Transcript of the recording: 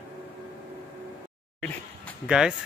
Guys.